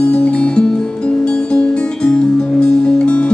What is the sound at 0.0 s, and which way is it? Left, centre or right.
Music, left.